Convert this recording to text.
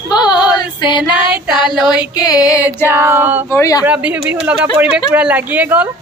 ব'ল চেনাই তালৈকে যাওঁ। বঢ়িয়া। পুৰা বিহু বিহু লগা পৰিৱেশ পুৰা লাগিয়ে গ'ল।